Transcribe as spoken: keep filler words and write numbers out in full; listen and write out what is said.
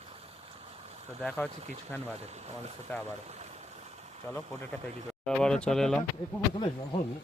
তো দেখা হচ্ছে কিছুক্ষণ বাদে তোমাদের সাথে আবারও। চলো, ফটোটা তৈরি করে আবারও চলে এলাম।